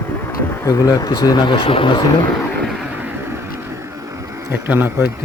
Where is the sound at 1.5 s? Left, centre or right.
Left.